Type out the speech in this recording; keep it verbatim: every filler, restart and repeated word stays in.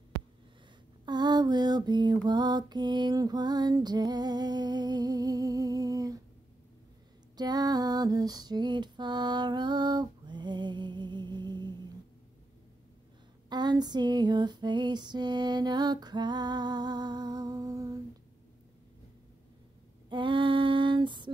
I will be walking one day down a street far away and see your face in a crowd and smile.